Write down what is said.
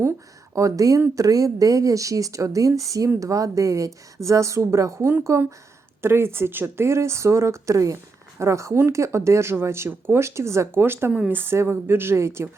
13961729 за субрахунком 3443. Рахунки одержувачів коштів за коштами місцевих бюджетів.